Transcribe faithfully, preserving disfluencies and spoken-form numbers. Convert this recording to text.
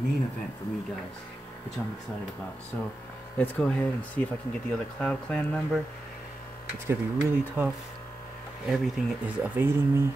Main event for me, guys, which I'm excited about. So let's go ahead and see if I can get the other Cloud Clan member. It's gonna be really tough. Everything is evading me.